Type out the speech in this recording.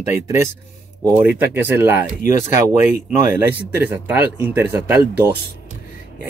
3, o ahorita que es la US Highway, no, la es Interestatal 2. Y